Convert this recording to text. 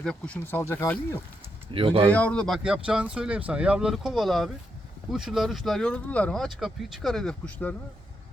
Hedef kuşunu salacak halin yok. Önce Yok abi. Yavru bak yapacağını söyleyeyim sana. Yavruları kovala abi. Uçtular uçtular yoruldular mı? Aç kapıyı, çıkar hedef kuşlarını.